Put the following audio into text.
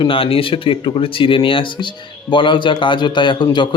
না নিয়ে এসে তুই একটু করে চিড়ে নিয়ে আসিস। বলাও যাক, আজও তাই। এখন যখন।